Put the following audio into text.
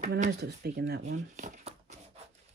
My nose looks big in that one.